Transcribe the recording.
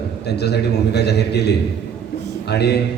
त्यांच्यासाठी भूमिका जाहीर केली आणि.